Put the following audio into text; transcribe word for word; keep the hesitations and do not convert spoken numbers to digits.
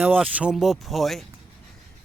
নেওয়া সম্ভব হয়।